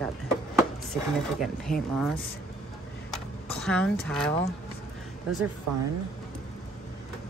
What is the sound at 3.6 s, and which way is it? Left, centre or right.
Speech, centre.